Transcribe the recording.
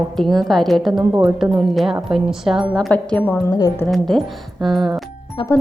Outing കാര്യമായിട്ടൊന്നും പോയിട്ടൊന്നുമില്ല. അപ്പോൾ ഇൻഷാ അള്ളാ പറ്റിയ പോകണമെന്ന് കരുതുന്നുണ്ട്. അപ്പോൾ.